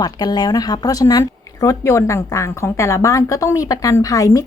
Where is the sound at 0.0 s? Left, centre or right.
Left.